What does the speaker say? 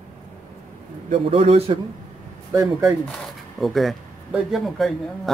Được một đôi đối xứng. Đây một cây này. Ok. Đây tiếp một cây nữa.